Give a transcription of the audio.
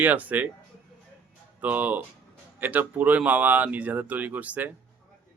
আছে। তো এটা পুরোই মামা নিজে হাতে তৈরি করছে।